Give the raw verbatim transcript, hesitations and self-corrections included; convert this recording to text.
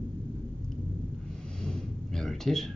There it is.